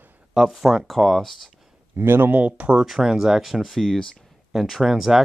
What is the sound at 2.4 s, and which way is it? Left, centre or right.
Speech, right.